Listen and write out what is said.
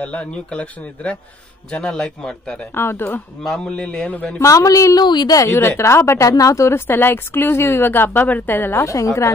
ಎಲ್ಲ new collection ಇದ್ರೆ ಜನ ಲೈಕ್ ಮಾಡ್ತಾರೆ. ಹೌದು. ಮಾಮೂಲಿ ಏನು ಬೆನಿಫಿಟ್? ಮಾಮೂಲಿ ಇಲ್ಲೂ ಇದೆ ಇವ್ರ ಹತ್ರ, ಬಟ್ ಅದ್ ನಾವು ತೋರಿಸ್ತಾ ಇಲ್ಲ. ಎಕ್ಸ್ಕ್ಲೂಸಿವ್ ಇವಾಗ ಹಬ್ಬ ಬರ್ತಾ ಇದಲ್ಲ. ಸಂಕ್ರಾಂತಿ.